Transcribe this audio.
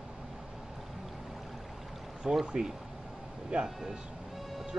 4 feet. We got this. Let's